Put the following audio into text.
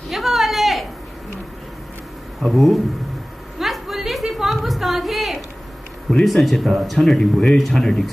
ये बाबा ले। ཨ་བུ། ངས་པུ་ལིས་སི་ཕོམ་པོ་སྐང་ཐེ། པུ་ལིས་སང་ཆེ་ད་ཆ་ན་འགྲིག་བུ་ཧེ་ཆ་ན་འགྲིག།